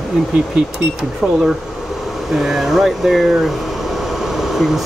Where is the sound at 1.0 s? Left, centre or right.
Centre.